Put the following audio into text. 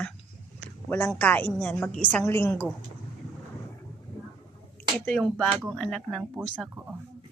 Walang kain yan, mag-isang linggo. Ito yung bagong anak ng pusa ko. Oh.